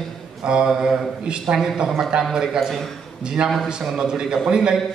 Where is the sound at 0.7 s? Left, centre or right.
Centre.